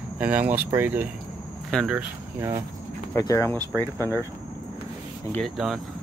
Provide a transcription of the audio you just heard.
And then I'm going to spray the fenders, you know, right there. I'm going to spray the fenders and get it done.